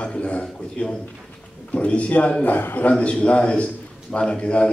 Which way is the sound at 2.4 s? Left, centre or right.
Left.